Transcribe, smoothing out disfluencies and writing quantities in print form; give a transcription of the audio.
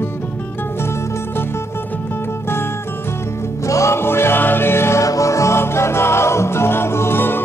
Nomu yali e voroka na utoqu.